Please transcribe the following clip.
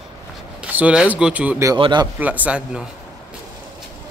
So let's go to the other side now.